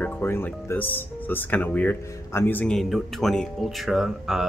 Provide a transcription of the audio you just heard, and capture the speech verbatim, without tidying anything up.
Recording like this, so this is kind of weird. I'm using a Note twenty Ultra uh,